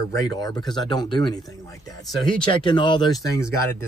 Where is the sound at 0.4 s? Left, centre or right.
Centre.